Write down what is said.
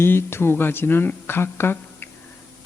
이 두 가지는 각각